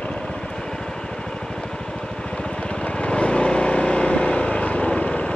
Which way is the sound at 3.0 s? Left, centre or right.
Left.